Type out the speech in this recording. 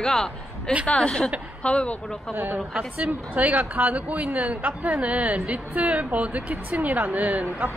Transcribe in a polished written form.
일단 밥을 먹으러 가보도록 하겠습니다. 아침 저희가 가고 있는 카페는 리틀 버드 키친이라는 카페.